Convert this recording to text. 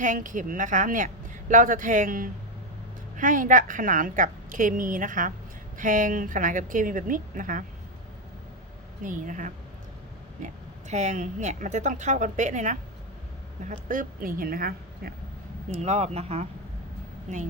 ทงเข็มนะคะ เนี่ยเราจะแทง ให้ขนานกับเคมีนะคะ แทงขนานกับเคมีแบบนี้นะคะ นี่นะคะ เนี่ยแทงเนี่ยมันจะต้องเท่ากันเป๊ะเลยนะ คะตึ๊บนี่เห็นไหมคะเนี่ย หนึ่งรอบนะคะ นี่